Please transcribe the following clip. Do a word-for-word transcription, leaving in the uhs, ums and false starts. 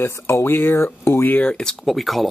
Oir, uir, it's what we call